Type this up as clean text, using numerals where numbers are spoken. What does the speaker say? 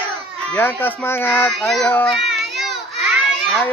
Bianca semangat, ayo. Ayo.